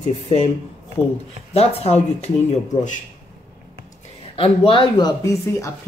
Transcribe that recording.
A firm hold. That's how you clean your brush. And while you are busy